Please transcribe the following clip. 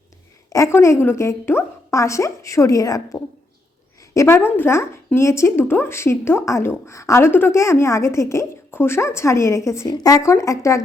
এখন এগুলোকে একটু পাশে সরিয়ে রাখবো। এবার বন্ধুরা নিয়েছি দুটো সিদ্ধ আলু। আলু দুটোকে আমি আগে থেকেই খোসা ছাড়িয়ে রেখেছি। এখন একটা